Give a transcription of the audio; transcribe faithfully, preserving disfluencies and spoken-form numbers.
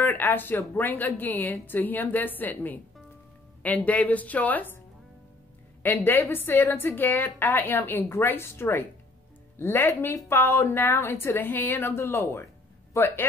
I shall bring again to him that sent me. And David's choice. And David said unto Gad, I am in great strait. Let me fall now into the hand of the Lord. For